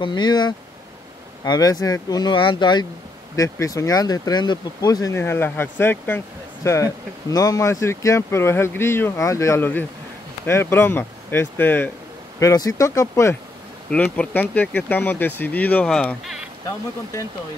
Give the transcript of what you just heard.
Comida. A veces uno anda ahí despisoñando, trayendo pupusas y ni se las aceptan. O sea, no vamos a decir quién, pero es el grillo. Ah, yo ya lo dije. Es broma. Pero sí toca, pues. Lo importante es que estamos decididos a... Estamos muy contentos.